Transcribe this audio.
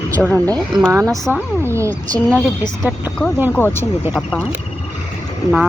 చూడండి, మానస ఈ చిన్నది బిస్కెట్కు దేనికో వచ్చింది ఇది డబ్బా. నా.